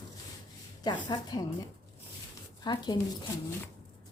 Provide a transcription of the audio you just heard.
จากพระแข็งเนี่ย พระเคมีแข็ง